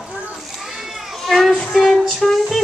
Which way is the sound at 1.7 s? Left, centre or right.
Centre.